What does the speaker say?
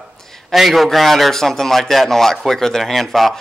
angle grinder or something like that, and a lot quicker than a hand file.